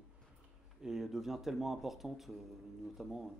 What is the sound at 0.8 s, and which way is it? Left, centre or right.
Speech, centre.